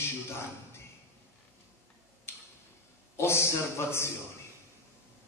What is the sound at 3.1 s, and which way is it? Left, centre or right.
Speech, left.